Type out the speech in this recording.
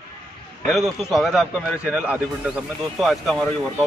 Hello दोस्तों, स्वागत है आपका मेरे चैनल आदि फिटनेस हब में। दोस्तों आज का हमारा जो वर्कआउट